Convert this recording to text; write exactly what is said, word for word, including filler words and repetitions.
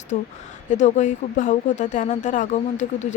ते दोघंही खूप भावूक होतात. त्यानंतर राघव म्हणतो की तुझ्या.